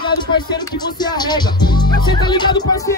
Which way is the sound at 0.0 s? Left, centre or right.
Centre.